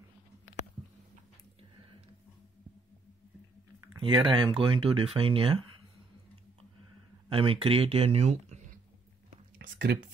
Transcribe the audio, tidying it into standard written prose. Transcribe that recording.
Here I am going to define a, I may create a new script.